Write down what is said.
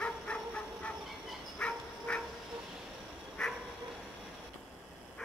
(no speech)